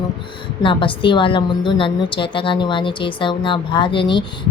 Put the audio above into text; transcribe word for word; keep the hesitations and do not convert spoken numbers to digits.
నా బస్తీవాళ్ళ ముందు నన్ను చేతగాని వాణ్ణి చేశావు. నా భార్యని.